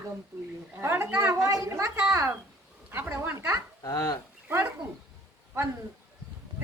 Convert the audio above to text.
પડકા હોય ઈ પાછા આપણે વણ કા હા. પડકું પણ.